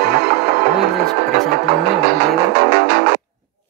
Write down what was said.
Hoy les presento un nuevo video.